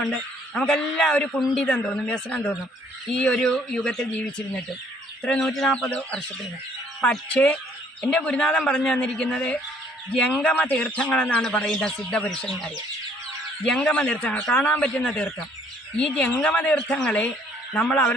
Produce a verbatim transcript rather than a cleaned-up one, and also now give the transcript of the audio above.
കൊണ്ട് നമുക്കെല്ലാം ഒരു കുണ്ഠിതം തോന്നും, വ്യസനം തോന്നും ഈ ഒരു യുഗത്തിൽ ജീവിച്ചിരുന്നിട്ടും ഇത്ര നൂറ്റി നാൽപ്പത് വർഷത്തിന്. പക്ഷേ എന്റെ ഗുരുനാഥൻ പറഞ്ഞു തന്നിരിക്കുന്നത് ജംഗമ തീർത്ഥങ്ങളെന്നാണ് പറയുന്ന സിദ്ധപുരുഷന്മാർ. ജംഗമ തീർത്ഥങ്ങൾ, കാണാൻ പറ്റുന്ന തീർത്ഥം. ഈ ജംഗമ തീർത്ഥങ്ങളെ നമ്മൾ അവർ.